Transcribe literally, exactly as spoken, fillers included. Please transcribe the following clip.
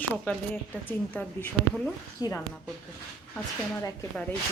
সকালে একটা চিন্তার বিষয় হলো কি রান্না করব। আজকে আমার একেবারেই।